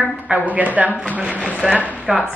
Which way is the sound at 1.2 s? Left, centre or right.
Centre.